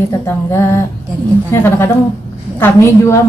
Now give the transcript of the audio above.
Tetangga. Dari tetangga. Ya, kadang-kadang kami jua.